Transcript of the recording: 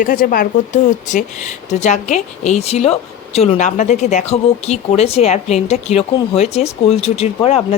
কাছে বার করতে হচ্ছে। তো যাকগে, এই ছিল। চলুন আপনাদেরকে দেখাবো কি করেছে আর প্লেনটা কীরকম হয়েছে স্কুল ছুটির পর। আপনাদের।